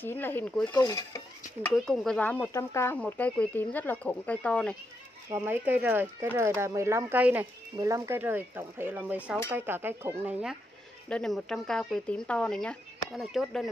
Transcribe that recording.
9 là hình cuối cùng. Hình cuối cùng có giá 100k, một cây quế tím rất là khủng, cây to này. Và mấy cây rời là 15 cây này, 15 cây rời, tổng thể là 16 cây cả cây khủng này nhá. Đơn này 100k quế tím to này nhá. Đó là chốt đơn này.